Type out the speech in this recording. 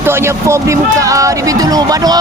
Untuknya Pom di muka di Bintulu. Badrul.